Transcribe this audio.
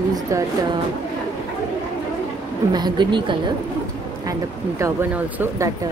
Use that mahogany color and the turban also, that.